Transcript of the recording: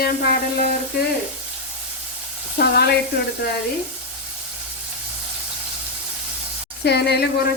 പാടുള്ളവർക്ക് സവാള ഇട്ട് കൊടുത്താൽ മതി. ചേനയിൽ കുറച്ച്.